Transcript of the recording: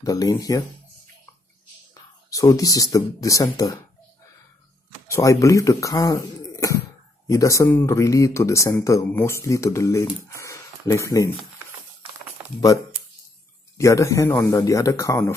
The lane here. So this is the center. So I believe the car, it doesn't really to the center, mostly to the lane, left lane. But the other hand, on the other car on the